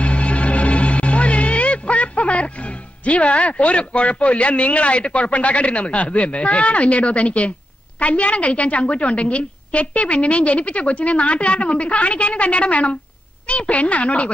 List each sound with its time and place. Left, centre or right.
0.0 s music: left
8.0 s a woman's voice: left